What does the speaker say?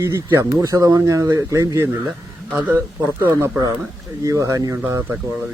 ഇരിക്കാം. 100% ഞാനത് ക്ലെയിം ചെയ്യുന്നില്ല. അത് പുറത്തു വന്നപ്പോഴാണ് ജീവഹാനി ഉണ്ടാകത്തക്കമുള്ള.